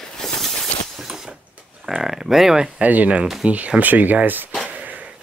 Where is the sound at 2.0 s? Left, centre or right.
Centre.